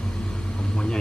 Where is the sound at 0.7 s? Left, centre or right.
Left.